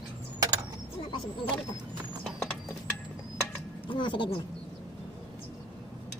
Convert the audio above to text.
Ano pa, yung drive ito. Ano nga sa guide muna?